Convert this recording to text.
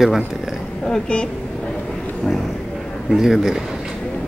बनते जाएगा। ओके। धीरे धीरे।